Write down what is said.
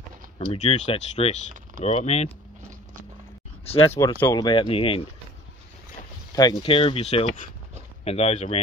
and reduce that stress. All right, man? So that's what it's all about in the end. Taking care of yourself and those around.